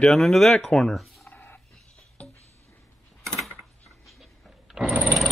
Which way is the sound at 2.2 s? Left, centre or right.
Centre.